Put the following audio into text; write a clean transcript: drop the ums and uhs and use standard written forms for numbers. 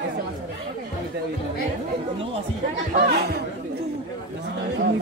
No, así.